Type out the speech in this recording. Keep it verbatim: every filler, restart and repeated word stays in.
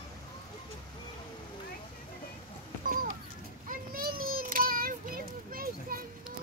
Oh, a minion there with a race.